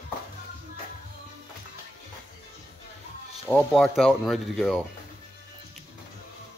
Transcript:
It's all blocked out and ready to go.